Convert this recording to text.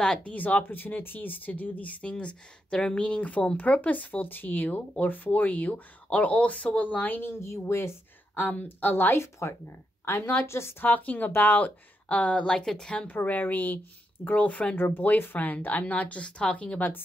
That these opportunities to do these things that are meaningful and purposeful to you or for you are also aligning you with a life partner. I'm not just talking about like a temporary girlfriend or boyfriend. I'm not just talking about